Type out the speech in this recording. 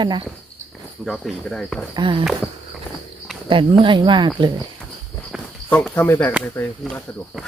นะ ยอตีก็ได้ใช่ แต่เมื่อยมากเลย ต้องถ้าไม่แบกอะไรไปที่วัดสะดวกกว่า